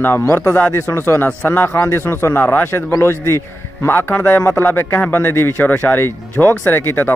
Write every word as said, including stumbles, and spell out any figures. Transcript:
ना मुर्तज़ा दी सुनसो, ना सना खान दी सुनसो, ना राशिद बलोच दी। आखण दा मतलब है कहीं बंदे दी भी शेरो शायरी झोक सराइकी ते।